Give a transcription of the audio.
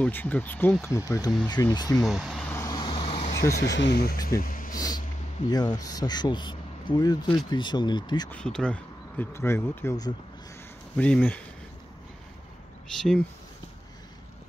Очень как-то скомканно, поэтому ничего не снимал. Сейчас решил немножко снять. Я сошел с поезда, пересел на электричку с утра, 5 утра, и вот я уже время 7.